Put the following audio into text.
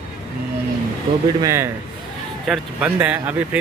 Covid में church बंद है अभी। फिर।